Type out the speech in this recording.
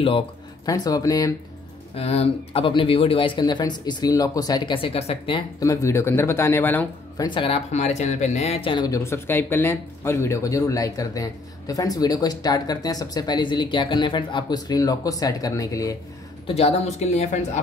Lock. Friends अब अपने Vivo device के अंदर friends screen lock को सेट कैसे कर सकते हैं तो मैं वीडियो के अंदर बताने वाला हूं। फ्रेंड्स अगर आप हमारे चैनल पर नए हैं, चैनल को जरूर सब्सक्राइब कर लें और वीडियो को जरूर लाइक कर दें। तो फ्रेंड्स वीडियो को स्टार्ट करते हैं। सबसे पहले इजीली क्या करना है फ्रेंड्स, आपको स्क्रीन लॉक को सेट करने के लिए तो ज़्यादा मुश्किल नहीं है फ्रेंड्स।